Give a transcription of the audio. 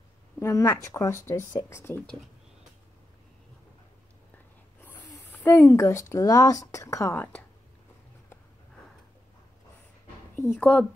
The match cost is 62. Foongus, the last card. He's got a